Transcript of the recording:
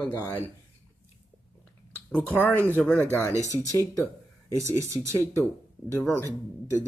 Requiring the Rinnegan is to take the.